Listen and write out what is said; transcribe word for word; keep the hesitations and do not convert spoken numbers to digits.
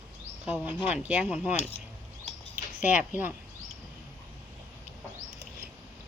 ข้าวฮ้อนๆแกงฮ้อนๆแซ่บพี่น้อง